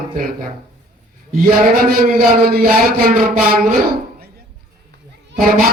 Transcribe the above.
ಅಂತ ಹೇಳ್ತಾರೆ. ಎರಡನೇ ವಿಧಾನದಲ್ಲಿ ಯಾರು ಕಂಡ್ರಪ್ಪ ಅಂದ್ರೆ ಪರಮಾತ್ಮ.